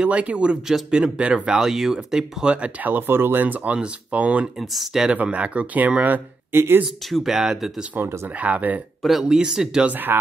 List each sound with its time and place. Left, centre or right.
0.0 s speech: right
2.5 s speech: right
2.9 s speech: right
3.7 s speech: right
4.6 s speech: centre
5.1 s speech: right
6.5 s speech: right
7.1 s speech: centre
8.4 s speech: right
9.2 s speech: centre
9.8 s speech: right